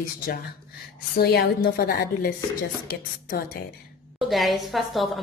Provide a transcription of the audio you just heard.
This jar. So yeah, with no further ado, let's just get started. So guys, first off, I'm